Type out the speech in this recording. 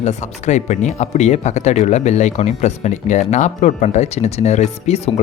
Subscribe பண்ணி அப்படியே பக்கத்தாடி உள்ள பெல் ஐக்கானையும் ப்ரெஸ் பண்ணிக்கோங்க. நான் அப்லோட் பண்ணுற சின்ன சின்ன ரெசிபிஸ் உங்களுக்கு.